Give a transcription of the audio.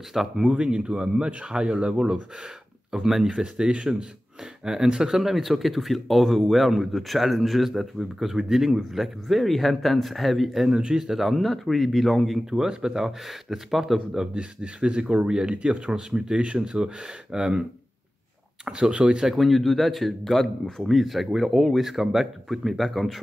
start moving into a much higher level of manifestations. And so sometimes it's okay to feel overwhelmed with the challenges because we're dealing with like very intense, heavy energies that are not really belonging to us, but that's part of this physical reality of transmutation. So it's like when you do that, God, for me, it's like will always come back to put me back on track.